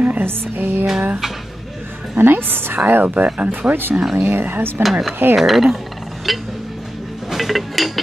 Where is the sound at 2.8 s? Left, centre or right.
Right.